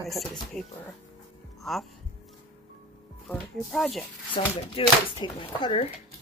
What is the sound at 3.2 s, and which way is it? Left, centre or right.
Speech, centre.